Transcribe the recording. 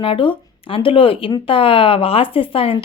అందులో ఇంత ఆస్తి ఇస్తాను.